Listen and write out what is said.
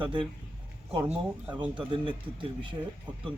তাদের কর্ম এবং তাদের নেতৃত্বের বিষয়ে অত্যন্ত।